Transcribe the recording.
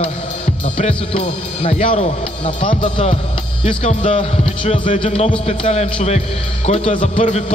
На Пресито, на Яро, на Пандата. Искам да ви чуя за един много специален човек, който е за първи път.